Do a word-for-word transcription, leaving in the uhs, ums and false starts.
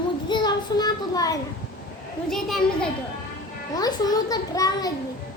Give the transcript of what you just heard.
মসজিদে যাওয়ার সময় তো লাগে না, মসজিদে এমনি যাইতে হয়। অনেক সুন্দর তো প্রাণ লাগবে।